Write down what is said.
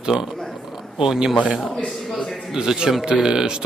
Что, о, Нимай, зачем ты, что